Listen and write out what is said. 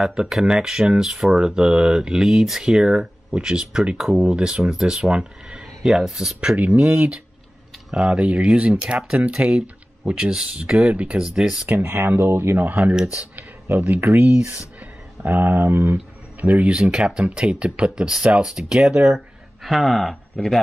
At the connections for the leads here, which is pretty cool. This one's this one. Yeah, this is pretty neat. They are using Kapton tape, which is good because this can handle, you know, hundreds of degrees. They're using Kapton tape to put the cells together. Huh, look at that.